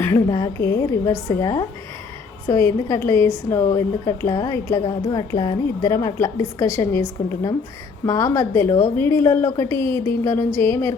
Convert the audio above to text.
నాకే రివర్స్గా. సో ఎందుకు అట్లా చేస్తున్నావు, ఎందుకు అట్లా, ఇట్లా కాదు అట్లా అని ఇద్దరం అట్లా డిస్కషన్ చేసుకుంటున్నాం. మా మధ్యలో వీడియోలో ఒకటి దీంట్లో నుంచి ఏం.